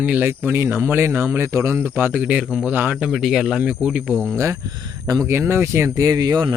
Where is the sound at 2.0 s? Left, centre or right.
Right.